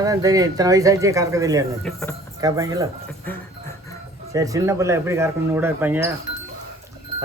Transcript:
தான் தெரியும், இத்தனை வயசாச்சே கறக்குது இல்லையான்னு கேட்பாங்களா? சரி, சின்ன பிள்ளை எப்படி கறக்கணும்னு கூட இருப்பாங்க.